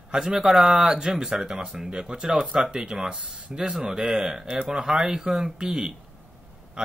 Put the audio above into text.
初めから準備されてますんで、こちらを使っていきます。ですので、この -p、あ、